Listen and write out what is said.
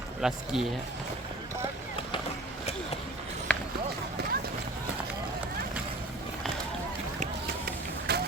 ลาสกีฮะ